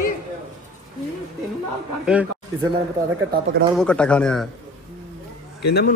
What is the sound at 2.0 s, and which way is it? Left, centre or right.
Speech, centre.